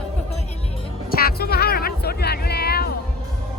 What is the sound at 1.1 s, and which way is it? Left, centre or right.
Music, left.